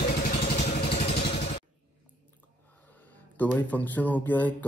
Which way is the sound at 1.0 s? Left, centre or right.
Centre.